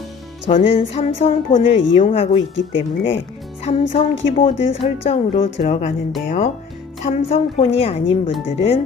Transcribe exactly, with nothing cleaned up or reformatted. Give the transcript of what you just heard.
저는 삼성폰을 이용하고 있기 때문에 삼성 키보드 설정으로 들어가는데요. 삼성폰이 아닌 분들은